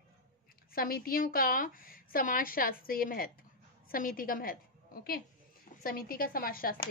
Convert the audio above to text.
समितियों का समाजशास्त्रीय महत्व, समिति का महत्व। ओके, समिति का समाजशास्त्रीय।